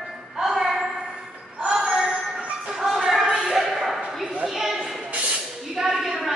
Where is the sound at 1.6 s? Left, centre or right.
Right.